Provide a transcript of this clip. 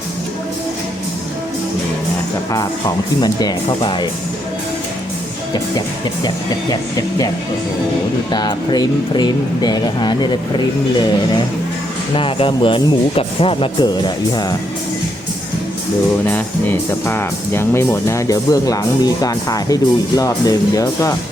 นี่นะสภาพของที่มันแดกเข้าไป จับจับจับจับจับจับจับจับโอ้โหดูตาพริมพริมแดกอาหารเนี่ยเลยพริมเลยนะ หน้าก็เหมือนหมูกับชาติมาเกิดอ่ะอีห่า ดูนะนี่สภาพยังไม่หมดนะ เดี๋ยวเบื้องหลังมีการถ่ายให้ดูอีกรอบหนึ่งเดี๋ยวก็